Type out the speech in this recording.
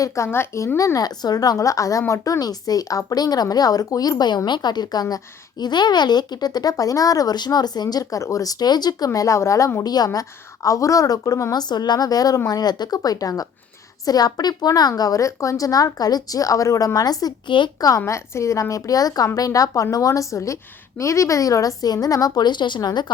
இருக்காங்க. என்னென்ன சொல்கிறாங்களோ அதை மட்டும் நீ செய் அப்படிங்கிற மாதிரி அவருக்கு உயிர் பயமுமே காட்டியிருக்காங்க. இதே வேலையை கிட்டத்தட்ட 16 வருஷமாக அவர் செஞ்சுருக்கார். ஒரு ஸ்டேஜுக்கு மேலே அவரால் முடியாமல் அவரும் அவரோட குடும்பமும் சொல்லாமல் வேறொரு மாநிலத்துக்கு போயிட்டாங்க. சரி, அப்படி போன அங்கே அவர் கொஞ்ச நாள் கழித்து அவரோட மனசு கேட்காம, சரி இது நம்ம எப்படியாவது கம்ப்ளைண்ட்டாக பண்ணுவோன்னு சொல்லி நீதிபதிகளோட சேர்ந்து நம்ம போலீஸ் ஸ்டேஷனில் வந்து.